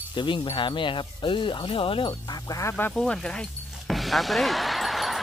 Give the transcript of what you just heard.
จะวิ่งไปหาแม่ครับ เออ เอาเร็ว เอาเร็ว อาบก็อาบ มาป้วนก็ได้ อาบก็ได้